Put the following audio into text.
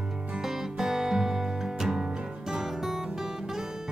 (no speech)